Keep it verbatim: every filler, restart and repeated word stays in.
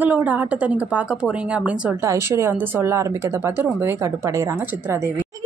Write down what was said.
எங்களோட ஆட்டத்தை நீங்கள் பார்க்க போகிறீங்க அப்படின்னு சொல்லிட்டு ஐஸ்வர்யா வந்து சொல்ல ஆரம்பிக்கிறதை பார்த்து ரொம்பவே கடுப்படைகிறாங்க சித்ராதேவி.